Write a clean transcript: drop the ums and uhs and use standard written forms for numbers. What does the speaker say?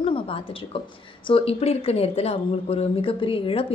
நம்ம பார்த்துட்ருக்கோம். ஸோ இப்படி இருக்க நேரத்தில் அவங்களுக்கு ஒரு மிகப்பெரிய இழப்பு.